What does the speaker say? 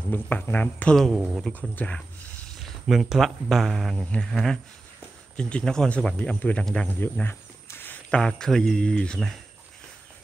เมืองปากน้ำโพทุกคนจ้า เมืองพระบางนะฮะ จริงๆนครสวรรค์มีอำเภอดังๆเยอะนะ ตาคลีใช่ไหม